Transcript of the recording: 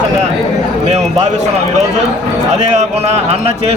మేము భావిస్తున్నాం ఈరోజు. అదే కాకుండా అన్న.